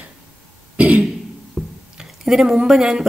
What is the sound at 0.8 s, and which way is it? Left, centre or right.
Throat clearing, right.